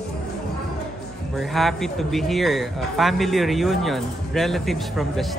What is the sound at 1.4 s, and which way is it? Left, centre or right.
Speech, centre.